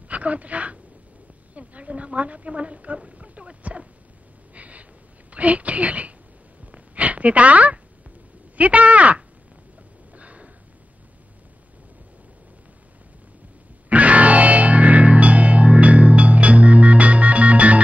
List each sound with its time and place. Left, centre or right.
0.1 s a woman's voice: right
3.1 s a sound: right
5.3 s a woman's voice: right
6.6 s a sound: right
8.5 s speech: right
10.1 s sniff: right
13.8 s music: right